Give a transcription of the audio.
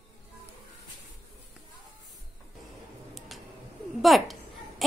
But